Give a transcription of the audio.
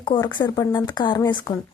కూరకు సరిపడినంత కారం వేసుకోండి.